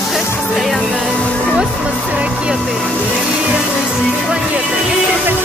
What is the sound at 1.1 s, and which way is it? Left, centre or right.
Music, centre.